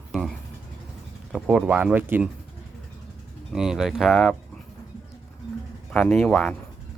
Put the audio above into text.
ข้าวโพดหวานไว้กิน นี่เลยครับ พันธุ์นี้หวาน